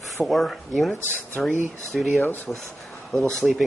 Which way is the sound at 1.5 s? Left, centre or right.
Right.